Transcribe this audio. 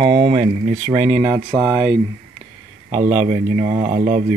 Home and it's raining outside. I love it, you know, I love the